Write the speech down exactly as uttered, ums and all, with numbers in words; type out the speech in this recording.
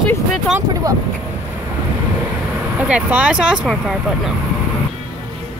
Actually fits on pretty well. Okay, I thought I saw a smart car, but no.